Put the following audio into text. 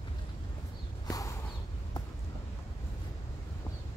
(no speech)